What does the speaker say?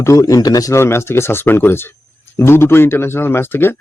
দুটো international match থেকে suspend করেছে, দুটো ইন্টারন্যাশনাল ম্যাচ থেকে।